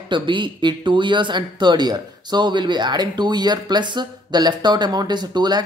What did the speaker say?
To be in 2 years and third year. So we'll be adding 2 year plus the left out amount is 2 lakh.